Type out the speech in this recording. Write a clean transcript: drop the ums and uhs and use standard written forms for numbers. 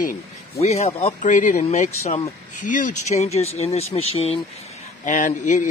We have upgraded and make some huge changes in this machine, and it